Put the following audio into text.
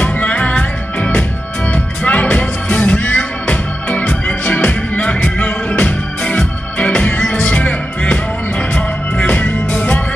Mine, 'cause I was for real, but you did not know that you were stepping on my heart as you were walking.